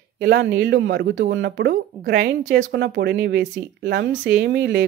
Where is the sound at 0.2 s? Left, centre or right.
Right.